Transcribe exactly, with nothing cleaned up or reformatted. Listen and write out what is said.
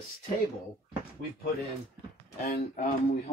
Table we put in, and um, we.